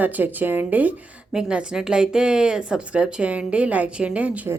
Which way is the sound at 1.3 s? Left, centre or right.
Centre.